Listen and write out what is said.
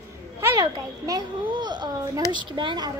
Hello guys, मैं हूँ नहुष की बहन।